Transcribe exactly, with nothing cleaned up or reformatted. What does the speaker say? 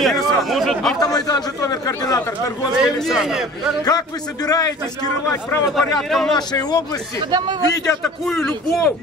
Может быть. Автомайдан Житомир, координатор Таргонский Александр. Как вы собираетесь керовать правопорядком нашей области, видя такую любовь?